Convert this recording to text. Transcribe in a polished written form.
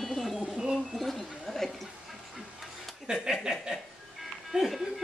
Oh my.